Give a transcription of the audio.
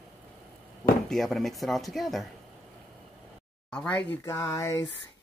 Wouldn't be able to mix it all together. All right, you guys.